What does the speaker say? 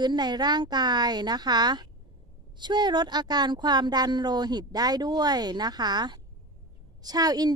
ในร่างกายนะคะ ช่วยลดอาการความดันโลหิตได้ด้วยนะคะ ชาวอิน